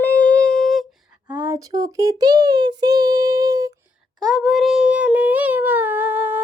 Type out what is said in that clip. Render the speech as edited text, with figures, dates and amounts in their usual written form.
ఆచూకీ తీసి కబురియలేవా.